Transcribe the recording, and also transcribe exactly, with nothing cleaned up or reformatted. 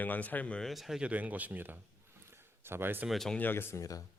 삶을 살게 된 것입니다. 자, 말씀을 정리하겠습니다.